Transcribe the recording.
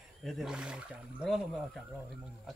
Ê, tê mâu chăm bro, mâu chăm bro, mâu.